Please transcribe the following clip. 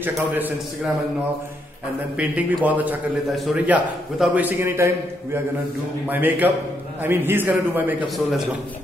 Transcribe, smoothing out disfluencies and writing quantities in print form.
Check out his Instagram and all, and then painting भी बहुत अच्छा कर लेता है। So yeah, without wasting any time, we are gonna do my makeup. I mean, he's gonna do my makeup, so let's go.